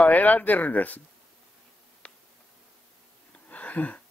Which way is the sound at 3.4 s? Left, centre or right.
Left.